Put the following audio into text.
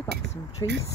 Got some trees.